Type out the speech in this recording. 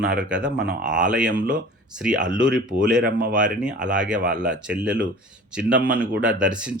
కదా, మనం ఆలయంలో శ్రీ అల్లూరి పోలేరమ్మ వారిని అలాగే వాళ్ళ చెల్లెలు చిన్నమ్మని కూడా దర్శించు.